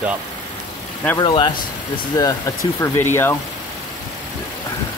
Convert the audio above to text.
Up. Nevertheless, this is a twofer video.